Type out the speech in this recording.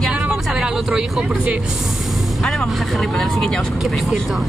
Y ahora vamos a ver al otro hijo porque... Ahora vamos a Harry Potter, así que ya os Que por cierto,